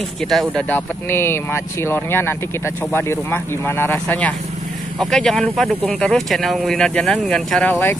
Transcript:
Kita udah dapet nih macilornya, nanti kita coba di rumah gimana rasanya. Oke, jangan lupa dukung terus channel Nguliner Janan dengan cara like,